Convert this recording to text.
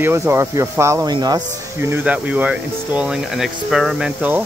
Or if you're following us, you knew that we were installing an experimental